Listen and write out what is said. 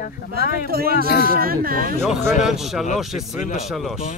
יוחנן 3:23.